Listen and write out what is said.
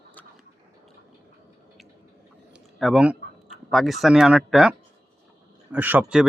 এবং পাকিস্তানি আনারটা সবচেয়ে।